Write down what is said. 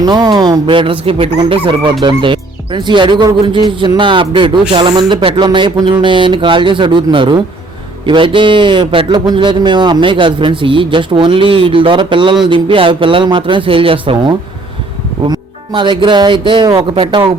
బ్రీడర్స్కి పెట్టుకుంటే సరిపోద్ది అంతే. ఫ్రెండ్స్, ఈ అడవి కోడి గురించి చిన్న అప్డేటు. చాలామంది పెట్టలు ఉన్నాయి, పుంజులు ఉన్నాయని కాల్ చేసి అడుగుతున్నారు. ఇవైతే పెట్టల పుంజులు అయితే మేము అమ్మే కాదు ఫ్రెండ్స్. ఇవి జస్ట్ ఓన్లీ వీటి ద్వారా పిల్లల్ని దింపి అవి పిల్లలు మాత్రమే సేల్ చేస్తాము. మా దగ్గర అయితే ఒక పెట్ట ఒక